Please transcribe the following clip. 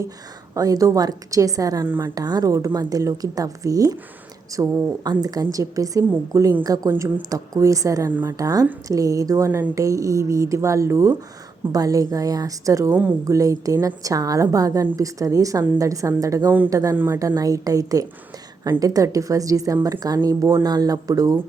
ఏదో వర్క్ చేశారనమాట రోడ్డు మధ్యలోకి తవ్వి. సో అందుకని చెప్పేసి ముగ్గులు ఇంకా కొంచెం తక్కువ వేశారనమాట. లేదు అని అంటే ఈ వీధి వాళ్ళు భలేగా వేస్తారు ముగ్గులైతే. నాకు చాలా బాగా అనిపిస్తుంది, సందడి సందడిగా ఉంటుంది అనమాట నైట్ అయితే. అంటే 31 డిసెంబర్ కానీ బోనాలప్పుడు.